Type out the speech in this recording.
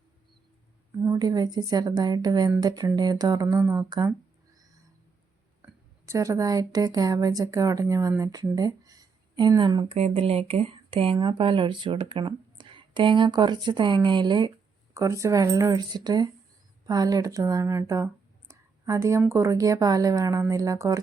മൂടി വെച്ച് ചെറുതായിട്ട് വെന്തിട്ടുണ്ട്. തുറന്ന് നോക്കാം. ചെറുതായിട്ട് ക്യാബേജൊക്കെ ഉടഞ്ഞ് വന്നിട്ടുണ്ട്. ഇനി നമുക്ക് ഇതിലേക്ക് തേങ്ങാപ്പാൽ ഒഴിച്ചു കൊടുക്കണം. കുറച്ച് തേങ്ങയിൽ കുറച്ച് വെള്ളം ഒഴിച്ചിട്ട് പാലെടുത്തതാണ് കേട്ടോ. അധികം കുറുകിയ പാൽ വേണമെന്നില്ല.